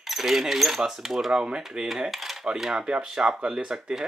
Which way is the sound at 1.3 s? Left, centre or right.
Right.